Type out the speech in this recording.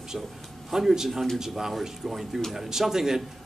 So hundreds and hundreds of hours going through that. And something that